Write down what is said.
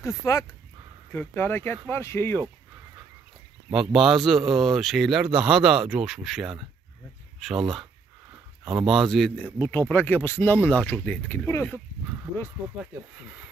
Kıslak, kökte hareket var, şey yok. Bak bazı şeyler daha da coşmuş yani. Evet. İnşallah. Yani bazı bu toprak yapısından mı daha çok da etkili oluyor? Burası toprak yapısı.